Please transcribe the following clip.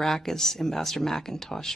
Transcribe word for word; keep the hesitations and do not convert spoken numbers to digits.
Iraq, as Ambassador McIntosh.